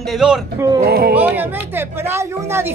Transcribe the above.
Vendedor. Obviamente, pero hay una